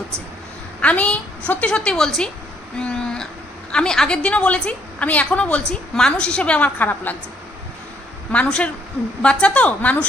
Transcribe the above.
হচ্ছে। আমি সত্যি সত্যি বলছি, আমি আগের দিনও বলেছি, আমি এখনও বলছি, মানুষ হিসেবে আমার খারাপ লাগছে। মানুষের বাচ্চা তো মানুষ।